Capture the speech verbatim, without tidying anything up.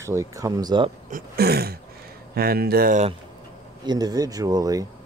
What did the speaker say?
Actually comes up and uh, individually.